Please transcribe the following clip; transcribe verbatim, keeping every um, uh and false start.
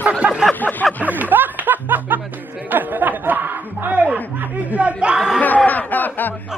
Hey,